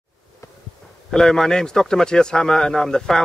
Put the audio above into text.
Hello, my name's Dr. Matthias Hammer and I'm the founder.